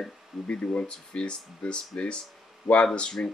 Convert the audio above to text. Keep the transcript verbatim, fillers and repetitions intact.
Will be the one to face this place, while this ring.